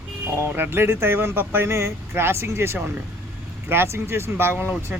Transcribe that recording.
Red lady Taiwan పప్పాయిని crossing చేసామండి మేము. Crossing చేసిన భాగంలో వచ్చిన.